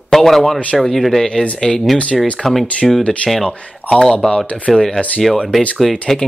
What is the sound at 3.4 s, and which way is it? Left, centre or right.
Speech, left.